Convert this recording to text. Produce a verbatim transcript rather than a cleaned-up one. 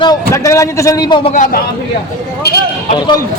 Dagdag lang nito sa libo, mag-aabili. Ano?